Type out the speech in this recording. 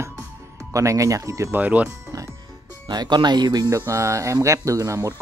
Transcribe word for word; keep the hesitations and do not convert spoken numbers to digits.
Con này nghe nhạc thì tuyệt vời luôn. Đấy. Đấy, con này thì mình được uh, em ghép từ là một.